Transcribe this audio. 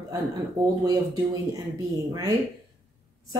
an old way of doing and being, right? So